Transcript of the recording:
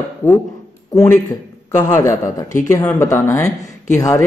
को कूणिक कहा जाता था। ठीक है, हमें बताना है कि